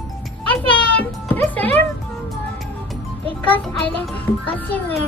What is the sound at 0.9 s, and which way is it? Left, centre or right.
Speech, centre.